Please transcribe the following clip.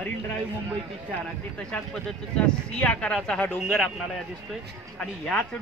Marine drive मुंबईची शान, अगदी तशाच पद्धतीचा सी आकाराचा हा डोंगर आपणाला या दिसतोय आणि याच.